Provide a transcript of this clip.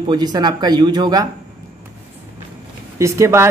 Position आपका use होगा। इसके बाद।